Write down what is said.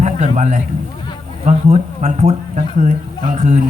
ท่านเกิดวันอะไร วันพุธ วันพุธ กลางคืน กลางคืน